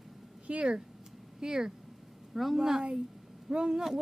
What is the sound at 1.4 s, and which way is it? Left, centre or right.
Speech, right.